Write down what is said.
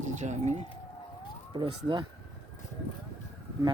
Camii. Burası da.